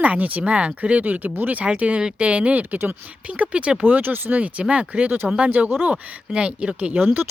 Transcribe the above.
아니지만 그래도 이렇게 물이 잘 들 때는 이렇게 좀 핑크빛을 보여줄 수는 있지만 그래도 전반적으로 그냥 이렇게 연두.